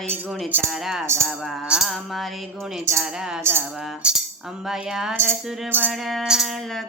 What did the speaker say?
ગુણ તારા ગાવા, મારે ગુણ તારા ગાવા. અંબાયાર સુરવડ.